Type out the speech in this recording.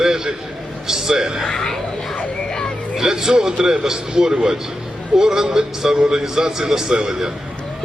Все. Для цього треба створювати органи самоорганізації населення.